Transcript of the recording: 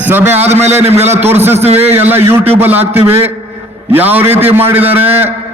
ಸಭೆ ಆದ್ಮೇಲೆ ನಿಮ್ಗೆಲ್ಲ ತೋರಿಸ್ತೀವಿ, ಎಲ್ಲ ಯೂಟ್ಯೂಬ್ ಅಲ್ಲಿ ಹಾಕ್ತಿವಿ ಯಾವ ರೀತಿ ಮಾಡಿದ್ದಾರೆ.